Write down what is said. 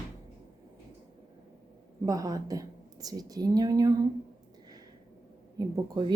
Багате цвітіння у нього. І бокові.